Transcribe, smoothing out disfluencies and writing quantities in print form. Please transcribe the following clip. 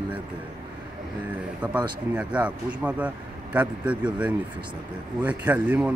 Λέτε, τα παρασκηνιακά ακούσματα, κάτι τέτοιο δεν υφίσταται. Ουέ και αλίμονο.